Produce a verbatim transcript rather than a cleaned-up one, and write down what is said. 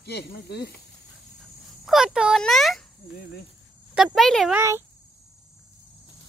เก้ไม่ดื้อ ขอโทษนะ ไม่ดื้อ กดไปเลยไหม